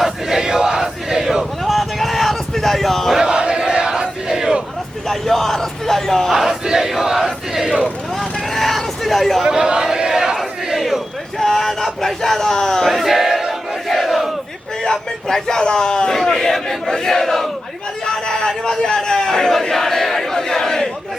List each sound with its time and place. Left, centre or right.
0.0 s battle cry: centre
3.2 s battle cry: centre
5.0 s a sound: centre
6.3 s battle cry: centre
8.2 s vehicle: centre
9.4 s chant: centre
10.3 s battle cry: centre
11.3 s a sound: centre
12.9 s battle cry: centre
13.8 s crowd: centre
14.8 s a man's voice: centre
19.7 s battle cry: centre